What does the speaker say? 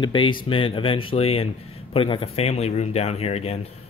The basement eventually and putting like a family room down here again.